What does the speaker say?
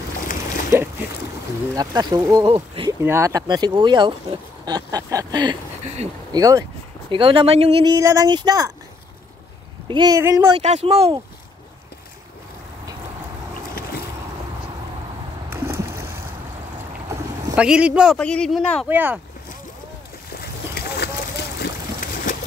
Lakas, oo. Hinahatak na si kuya, oh. Ikaw naman yung hinila ng isda. Sige, reel mo, itaas mo. Pagilid mo na, kuya.